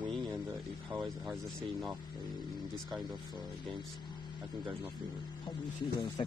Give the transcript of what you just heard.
Win, and as I say now, in this kind of games, I think there's no favorite. How do you see the